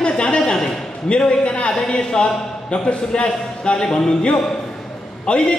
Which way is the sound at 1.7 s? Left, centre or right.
Left.